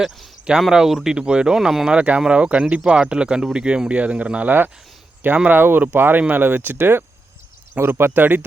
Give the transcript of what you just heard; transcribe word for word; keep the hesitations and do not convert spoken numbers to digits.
Camera உருட்டிட்டு போயிடும். நம்மளால் கேமராவை கண்டிப்பாக ஆற்றில் கண்டுபிடிக்கவே முடியாதுங்கிறனால கேமராவை ஒரு பாறை மேலே வச்சுட்டு ஒரு பத்து அடி.